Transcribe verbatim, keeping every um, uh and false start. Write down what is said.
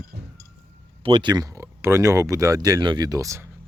Потім про нього буде віддільно відос.